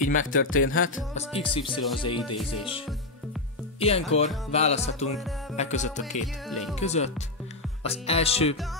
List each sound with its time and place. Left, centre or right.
0.0 s speech: centre
0.3 s speech: left
1.1 s speech: centre
3.8 s speech: centre
5.1 s music: centre
5.6 s speech: centre